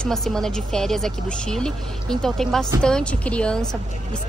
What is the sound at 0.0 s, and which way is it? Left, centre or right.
Speech, centre.